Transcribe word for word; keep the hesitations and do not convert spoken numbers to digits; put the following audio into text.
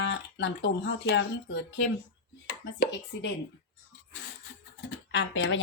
น้ำต้มเฮาเทียมันเกิดเข้ม มันสิอุบิเหตุอ่านแปลว่า